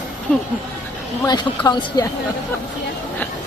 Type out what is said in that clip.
เหมือนกับกองเชียร์